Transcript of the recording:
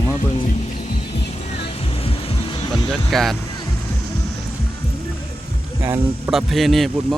มาเบิ่ง บรรยากาศ งานประเพณีบุญบั้ง